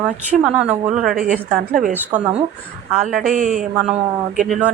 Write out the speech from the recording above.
వచ్చి మనం నువ్వులు రెడీ చేసి దాంట్లో వేసుకుందాము. ఆల్రెడీ మనము గిన్నెలో.